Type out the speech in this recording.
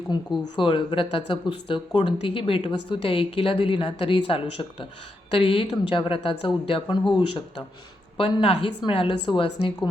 कुंकू, फळ, व्रताचं पुस्तक, कोणतीही भेटवस्तू त्या एकीला दिली ना तरीही चालू शकतं, तरीही तुमच्या व्रताचं उद्यापन होऊ शकतं. पण नाहीच मिळालं सुवासिनी.